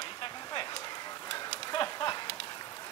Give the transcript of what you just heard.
Are you taking the piss?